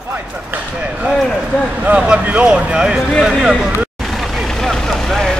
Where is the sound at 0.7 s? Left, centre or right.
Right.